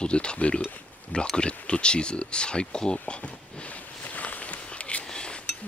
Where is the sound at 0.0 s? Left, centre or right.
Left.